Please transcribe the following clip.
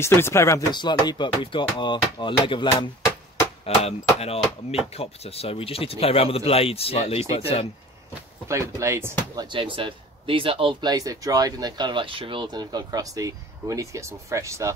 We still need to play around with it slightly, but we've got our leg of lamb and our meat copter, so we just need to play around with the blades slightly. Yeah, but play with the blades, like James said. These are old blades, they've dried and they're kind of like shriveled and have gone crusty. But we need to get some fresh stuff.